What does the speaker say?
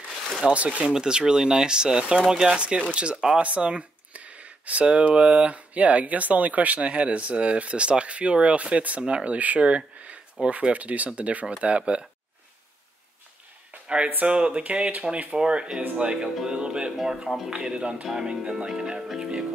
It also came with this really nice thermal gasket, which is awesome. So yeah, I guess the only question I had is if the stock fuel rail fits. I'm not really sure, or if we have to do something different with that, but. All right, so the KA24 is like a little bit more complicated on timing than like an average vehicle.